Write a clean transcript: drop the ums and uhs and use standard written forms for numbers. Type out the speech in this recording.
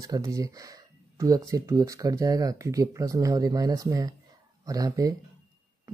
कर दीजिए, 2x से 2x cut जाएगा क्योंकि प्लस में है और ये माइनस में है, और यहाँ पे।